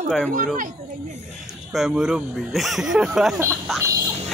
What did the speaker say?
কয় মুরব্বি, কয় মুরব্বি।